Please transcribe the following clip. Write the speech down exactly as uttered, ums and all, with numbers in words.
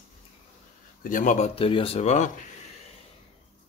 Vediamo la batteria se va.